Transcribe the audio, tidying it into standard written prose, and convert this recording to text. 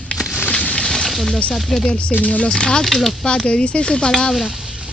Por los atrios del Señor, los atrios, los patios, dice su palabra.